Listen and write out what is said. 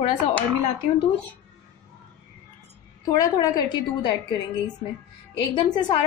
थोड़ा सा और मिलाती हूँ दूध, थोड़ा थोड़ा करके दूध ऐड करेंगे इसमें, एकदम से सारा।